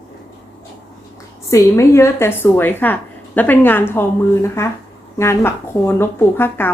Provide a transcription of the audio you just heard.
สีไม่เยอะแต่สวยค่ะ และเป็นงานทอมือนะคะ งานหมักโคนนกปูผ้ากาว